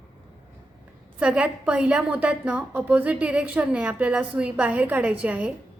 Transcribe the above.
सगळ्यात पहिल्या मोत्यातनं अपोजिट डिरेक्शनने आपल्याला सुई बाहेर काढायची आहे.